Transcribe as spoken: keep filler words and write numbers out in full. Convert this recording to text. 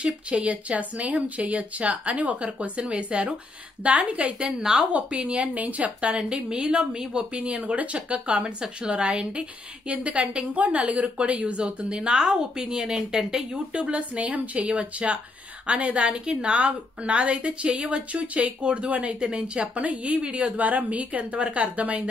చేయొచ్చా, స్నేహం చేయొచ్చా అని ఒకరు క్వశ్చన్ వేశారు. దానికైతే నా ఒపీనియన్ నేను చెప్తానండి. మీలో మీ ఒపీనియన్ కూడా చక్కగా కామెంట్ సెక్షన్లో రాయండి, ఎందుకంటే ఇంకో నలుగురికి కూడా యూజ్ అవుతుంది. నా ఒపీనియన్ ఏంటంటే యూట్యూబ్లో స్నేహం చేయవచ్చా అనే దానికి నా నాదైతే చేయవచ్చు, చేయకూడదు అని అయితే నేను చెప్పను. ఈ వీడియో ద్వారా మీకు ఎంతవరకు అర్థమైంది.